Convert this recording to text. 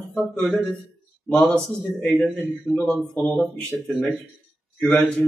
Hakikat böyledir. Manasız bir eğlence hükmünde olan fonograf işlettirmek, güvercin.